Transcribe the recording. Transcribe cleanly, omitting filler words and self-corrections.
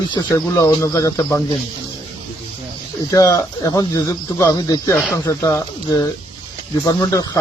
সেগুলো অন্য জায়গাতে ভাঙ্গেনি। এটা এখন যেটুকু আমি দেখতে আসলাম সেটা যে ডিপার্টমেন্টের।